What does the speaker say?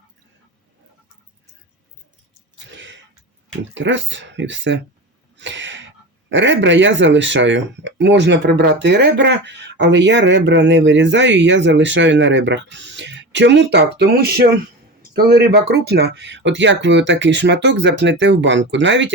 От раз і все. Ребра я залишаю. Можна прибрати і ребра, але я ребра не вирізаю, я залишаю на ребрах. Чому так? Тому що коли риба крупна, от як ви отакий шматок запнете в банку, навіть